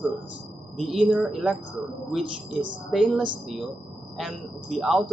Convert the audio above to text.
The inner electrode, which is stainless steel, and the outer